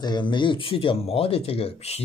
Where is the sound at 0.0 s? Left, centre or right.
Centre.